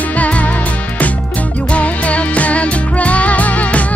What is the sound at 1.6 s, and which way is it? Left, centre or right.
Music, left.